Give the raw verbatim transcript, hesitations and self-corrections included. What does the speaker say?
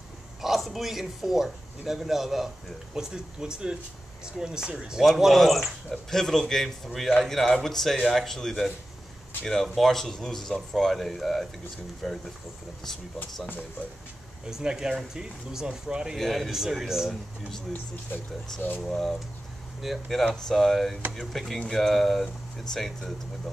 Possibly in four. You never know, though. Yeah. What's the what's the score in the series? One One one, a pivotal game three. I you know I would say actually that you know if Marshalls loses on Friday, I I think it's going to be very difficult for them to sweep on Sunday. But Isn't that guaranteed? Lose on Friday, you're out of the yeah, usually series. uh, usually it's just like that. So um, Yeah. you know, so uh, you're picking uh, Insane to, to win the.